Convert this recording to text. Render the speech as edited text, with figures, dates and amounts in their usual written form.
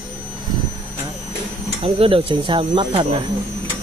Đấy. Anh cứ điều chỉnh sao mắt thật này.